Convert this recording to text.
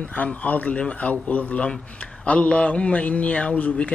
أن أظلم أو أظلم. اللهم إني أعوذ بك.